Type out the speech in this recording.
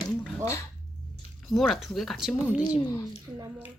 뭐? 뭐라 두 개 같이 먹으면 되지 뭐. 하나 먹을.